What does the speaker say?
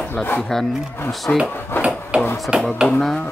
latihan musik, ruang serbaguna,